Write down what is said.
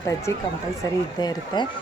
ಬಜ್ಜಿ compulsory ಇದ್ದೇ ಇರುತ್ತೆ.